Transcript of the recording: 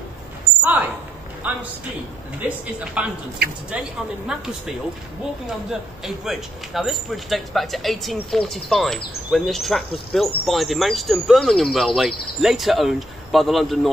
Hi, I'm Steve, and this is Abandoned, and today I'm in Macclesfield walking under a bridge. Now this bridge dates back to 1845, when this track was built by the Manchester and Birmingham Railway, later owned by the London North.